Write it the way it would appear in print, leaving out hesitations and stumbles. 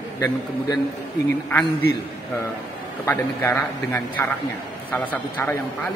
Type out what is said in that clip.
Dan kemudian ingin andil kepada negara dengan caranya. Salah satu cara yang paling